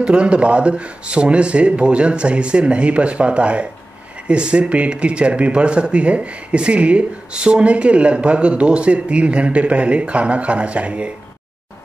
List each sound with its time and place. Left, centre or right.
0.0 s speech: right